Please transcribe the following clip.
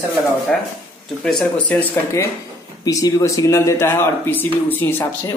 लगा होता है जो प्रेशर को सेंस करके पीसीबी को सिग्नल देता है और पीसीबी उसी हिसाब से।